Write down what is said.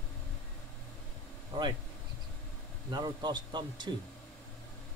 Alright, Naruto Storm 2.